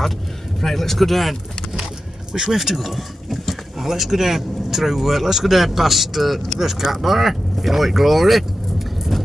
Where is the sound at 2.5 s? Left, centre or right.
Centre.